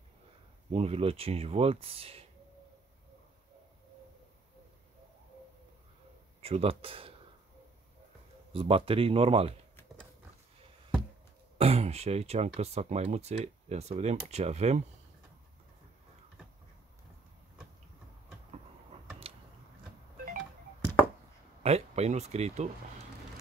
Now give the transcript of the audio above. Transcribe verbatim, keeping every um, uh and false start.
unu virgulă cinci volți. Ciudat. Sunt baterii normale. Și aici încă sac maimuțe. Ia să vedem ce avem. Ai, păi nu scrii tu.